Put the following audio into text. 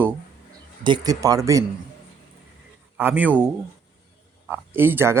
দেখতে পারবেন। আমিও এই জায়গা।